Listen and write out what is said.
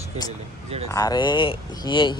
केलेले. अरे ही.